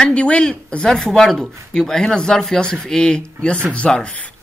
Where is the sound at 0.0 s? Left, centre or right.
Centre.